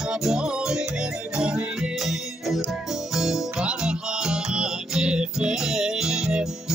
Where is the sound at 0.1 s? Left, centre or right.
Centre.